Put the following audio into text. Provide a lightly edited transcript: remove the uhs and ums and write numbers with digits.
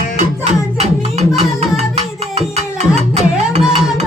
மச்சான் சென்னி மலை வீதியில தேவ.